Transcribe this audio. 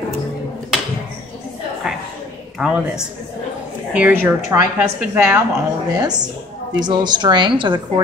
Okay, all of this. Here's your tricuspid valve, all of this. These little strings are the